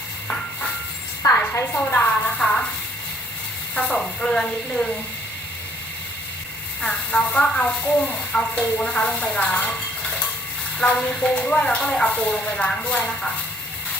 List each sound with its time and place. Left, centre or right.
1.2 s a sound: left
1.7 s a woman's voice: left
2.4 s speech: centre
3.8 s speech: centre
6.8 s speech: centre